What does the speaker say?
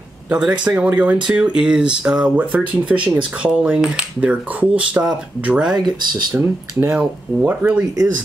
Now the next thing I want to go into is what 13 Fishing is calling their Koolstop drag system. Now, what really is